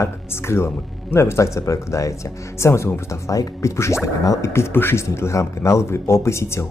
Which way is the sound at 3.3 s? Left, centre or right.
Left.